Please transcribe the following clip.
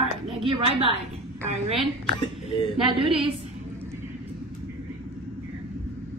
All right, now get right by it. All right, ready? Yeah. Now do this.